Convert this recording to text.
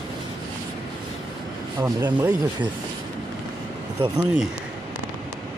Aber mit einem Regelschiff, das darf noch nie.